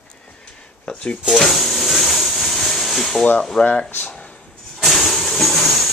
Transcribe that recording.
Got two pull out racks.